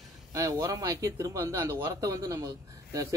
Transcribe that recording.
உரமாக்கி திரும்ப வந்து அந்த உரத்தை வந்து நம்ம.